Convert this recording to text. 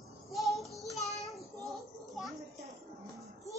Jai Sriram, Jai Sriram.